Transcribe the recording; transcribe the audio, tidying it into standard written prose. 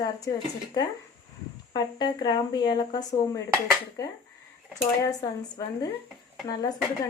அரைச்சி வச்சுருக்கேன். பட்டை, கிராம்பு, ஏலக்காய், சோம்பு எடுத்து வச்சுருக்கேன். சோயா சங்க்ஸ் வந்து நல்லா சுடு.